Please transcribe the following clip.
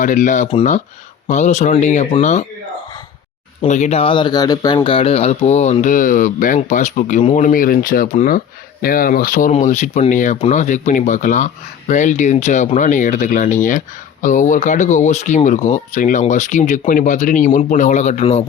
Card இல்லை அப்படின்னா, Madurai surrounding அப்படின்னா உங்கள்கிட்ட ஆதார் card, pan card, அது போக வந்து பேங்க் பாஸ்புக், இது மூணுமே இருந்துச்சு அப்படின்னா நேராக நம்ம ஷோரூம் வந்து விசிட் பண்ணீங்க அப்படின்னா செக் பண்ணி பார்க்கலாம். வேலிடிட்டி இருந்துச்சு அப்படின்னா நீங்கள் எடுத்துக்கலாம். நீங்கள் அது ஒவ்வொரு கார்டுக்கும் ஒவ்வொரு ஸ்கீம் இருக்கும், சரிங்களா? உங்கள் ஸ்கீம் செக் பண்ணி பார்த்துட்டு நீங்கள் முன்பணம் எவ்வளோ கட்டணும்.